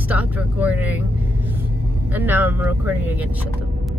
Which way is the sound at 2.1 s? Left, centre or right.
Centre.